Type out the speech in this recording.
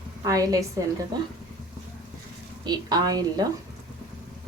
Oil వేసాను కదా, ఈ ఆయిల్లో.